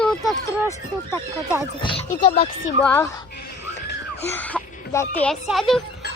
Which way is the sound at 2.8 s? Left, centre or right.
Centre.